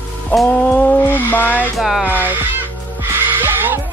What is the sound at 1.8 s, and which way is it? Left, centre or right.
Speech, centre.